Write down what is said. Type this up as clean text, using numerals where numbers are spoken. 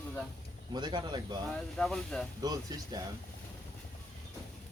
মধ্যে কাটা লাগবা। ডাবল। ডোল সিস্টেম।